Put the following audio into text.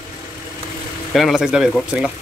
எல்லாம் நல்லா சைஸாகவே இருக்கும், சரிங்களா?